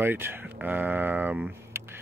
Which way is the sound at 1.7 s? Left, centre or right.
Right.